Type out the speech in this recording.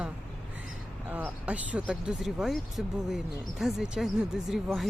А що, так дозрівають цибулини? Та, звичайно, дозрівають.